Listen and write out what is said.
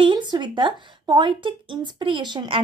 Deals with the poetic inspiration and